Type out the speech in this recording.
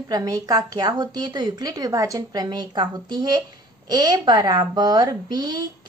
प्रमेयिका क्या होती है? तो यूक्लिड विभाजन प्रमेयिका होती है a बराबर b।